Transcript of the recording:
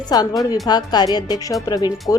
चांदवड विभाग कार्याध्यक्ष प्रवीण कोल्हे.